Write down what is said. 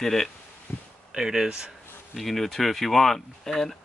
Did it. There it is. You can do it too if you want. And